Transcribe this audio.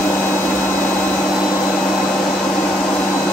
(no speech)